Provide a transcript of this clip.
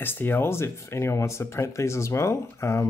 STLs if anyone wants to print these as well.